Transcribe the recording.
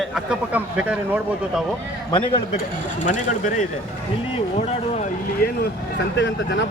ಅಕ್ಕಪಕ್ಕ ಬೇಕಾದ್ರೆ ನೋಡ್ಬೋದು ತಾವು, ಮನೆಗಳು ಬೇರೆ ಇದೆ. ಇಲ್ಲಿ ಓಡಾಡುವ, ಇಲ್ಲಿ ಏನು ಸಂತೆಗಂತ ಜನ.